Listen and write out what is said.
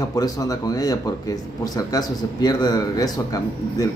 Por eso anda con ella, porque por si acaso se pierde de regreso del